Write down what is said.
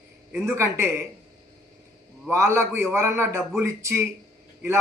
ఎందుకంటే వాళ్లకు ఎవరన్నా డబ్బులు ఇచ్చి ఇలా.